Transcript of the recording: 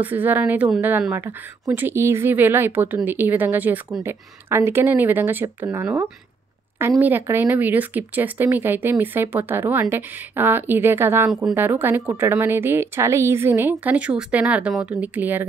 Procedure అనేది ఉండదన్నమాట. కొంచెం ఈజీ వేలో అయిపోతుంది ఈ విధంగా చేసుకుంటే. అందుకే నేను ఈ విధంగా చెప్తున్నాను. అండ్ మీరు ఎక్కడైనా వీడియో స్కిప్ చేస్తే మీకైతే మిస్ అయిపోతారు, అంటే ఇదే కదా అనుకుంటారు. కానీ కుట్టడం అనేది చాలా ఈజీనే, కానీ చూస్తేనే అర్థమవుతుంది క్లియర్గా.